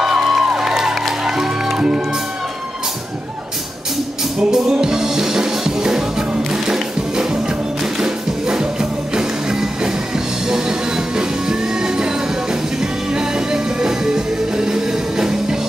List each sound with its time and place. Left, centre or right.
0.0 s music: centre
1.8 s speech: centre
4.4 s music: centre